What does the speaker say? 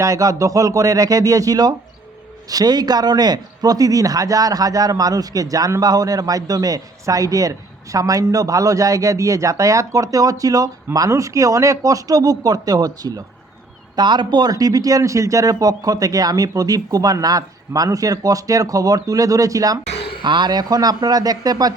জায়গা দখল করে রেখে দিয়েছিল। সেই কারণে প্রতিদিন হাজার হাজার মানুষকে যানবাহনের মাধ্যমে সাইডের সামান্য ভালো জায়গা দিয়ে যাতায়াত করতে হচ্ছিল, মানুষকে অনেক কষ্ট ভোগ করতে হচ্ছিল। তারপর টিভিটেন শিলচরের পক্ষ থেকে আমি প্রদীপ কুমার নাথ মানুষের কষ্টের খবর তুলে ধরেছিলাম। আর এখন আপনারা দেখতে পাচ্ছেন।